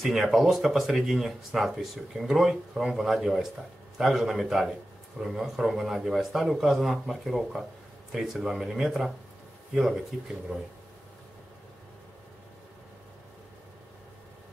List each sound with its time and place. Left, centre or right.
0.0 s speech: centre